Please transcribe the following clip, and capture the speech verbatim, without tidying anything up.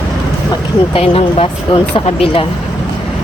Maghintay ng bus doon sa kabila.